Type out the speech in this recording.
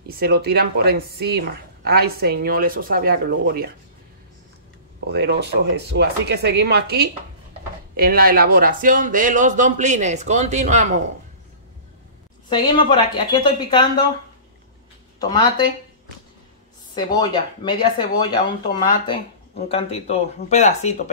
Y se lo tiran por encima. Ay, Señor, eso sabe a gloria. Poderoso Jesús. Así que seguimos aquí en la elaboración de los domplines. Continuamos. Seguimos por aquí. Aquí estoy picando tomate, cebolla, media cebolla, un tomate, un cantito, un pedacito.